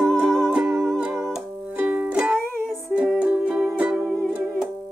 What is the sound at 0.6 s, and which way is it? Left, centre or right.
Music, right.